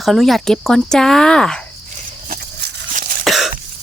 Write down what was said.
ขออนุญาตเก็บก่อนจ้า